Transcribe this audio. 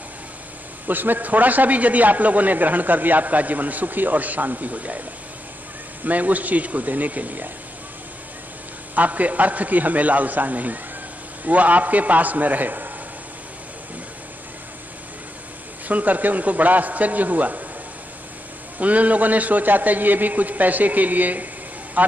उसमें थोड़ा सा भी यदि आप लोगों ने ग्रहण कर लिया, आपका जीवन सुखी और शांति हो जाएगा। मैं उस चीज को देने के लिए आया, आपके अर्थ की हमें लालसा नहीं, वो आपके पास में रहे। सुन करके उनको बड़ा आश्चर्य हुआ। उन लोगों ने सोचा था ये भी कुछ पैसे के लिए।